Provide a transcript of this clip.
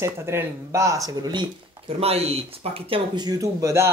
Set Adrenaline base, quello lì che ormai spacchettiamo qui su YouTube da